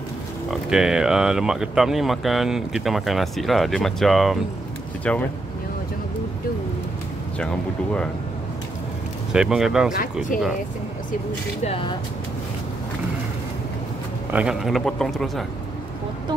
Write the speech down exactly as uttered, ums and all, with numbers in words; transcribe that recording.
Okey, uh, lemak ketam ni makan, kita makan nasi lah. Dia macam kicau ni. Ya, jangan budu. Jangan budu lah. Saya pun kadang suka juga. Nasi budu juga. Ah, nak kena potong terus lah. Potong.